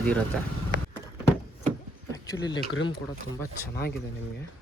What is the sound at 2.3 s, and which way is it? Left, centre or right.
Speech, centre.